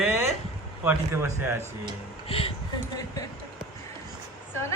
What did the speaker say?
পটিতে বসে আছে। সোনা।